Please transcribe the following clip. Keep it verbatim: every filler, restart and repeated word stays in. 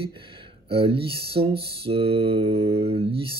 Euh, licence, euh, licence.